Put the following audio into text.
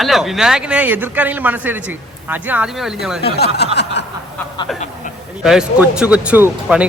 അല്ല, വിനായകനെ എതിർക്കാനെങ്കിലും മനസ്സരിച്ച് അജി ആദ്യമേ വലിഞ്ഞ. കൊച്ചു കൊച്ചു പണി.